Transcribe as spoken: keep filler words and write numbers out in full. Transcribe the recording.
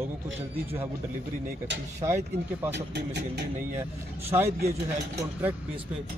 लोगों को जल्दी जो है वो डिलीवरी नहीं करती। शायद इनके पास अपनी मशीनरी नहीं है, शायद ये जो है कॉन्ट्रैक्ट बेस पे।